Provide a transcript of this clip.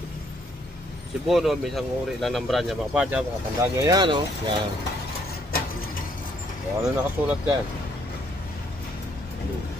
Si Bono, may isang uri lang ng brand niya mga parts. Mga tandaan nyo yan, oh. Yan. O, ano nakasulat yan?